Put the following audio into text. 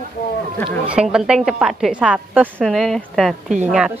Sing penting cepak dhuwit 100 ngene dadi.